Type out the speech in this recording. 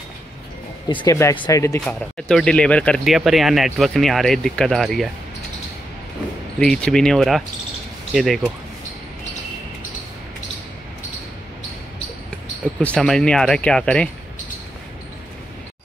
इसके back side दिखा रहा है। तो डिलीवर कर दिया, पर यहाँ नेटवर्क नहीं आ रहा, दिक्कत आ रही है, रीच भी नहीं हो रहा। ये देखो, कुछ समझ नहीं आ रहा क्या करें।